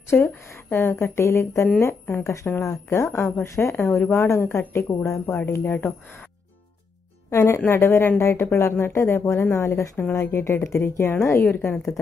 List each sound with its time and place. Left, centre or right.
0.1 s speech: left
0.7 s speech: left
3.7 s speech: left
7.2 s speech: left
11.4 s speech: left